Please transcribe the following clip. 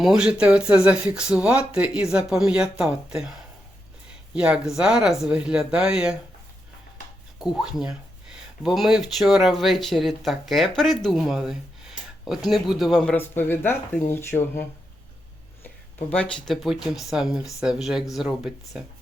Можете оце зафіксувати і запам'ятати, як зараз виглядає кухня. Бо ми вчора ввечері таке придумали. От не буду вам розповідати нічого. Побачите потім самі все вже, як зробиться.